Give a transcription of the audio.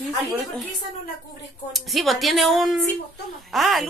Alina, ¿por qué esa no la cubres con...? Sí, pues tiene un... Sí, pues toma. Ah,